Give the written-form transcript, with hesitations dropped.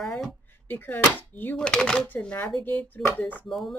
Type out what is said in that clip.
Because you were able to navigate through this moment.